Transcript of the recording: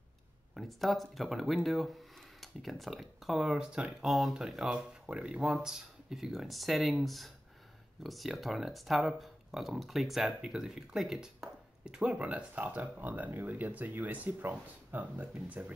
When it starts, it opens a window. You can select colors, turn it on, turn it off, whatever you want. If you go in settings, you will see auto run at startup. Well, don't click that, because if you click it, it will run at startup, and then you will get the UAC prompt, and that means every